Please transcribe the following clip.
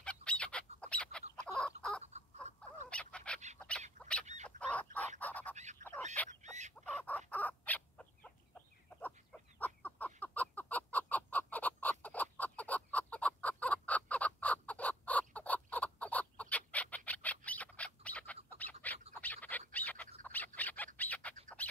(no speech)